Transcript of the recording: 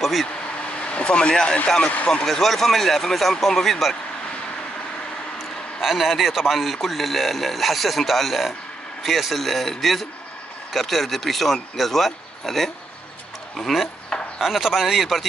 Vide، وفما اللي تعمل pompe gasoil، وفما اللي لا، فما اللي تعمل pompe vide برك. عندنا هذه طبعا كل الحساس نتاع قياس الديزل، capteur de pression gasoil، هذا من هنا. عندنا طبعا هذه ال partie.